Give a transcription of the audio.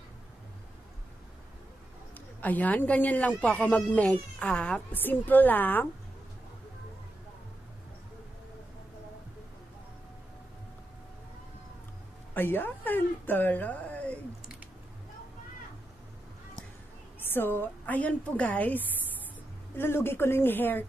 Ayan, ganyan lang po ako mag-makeup. Simple lang. Ayan, taray. So, ayan po guys. Lulugi ko na yung hair.